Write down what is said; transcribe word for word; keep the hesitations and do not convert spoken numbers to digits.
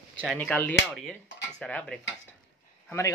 चाय निकाल लिया और ये इसका रहा ब्रेकफास्ट। हमारे।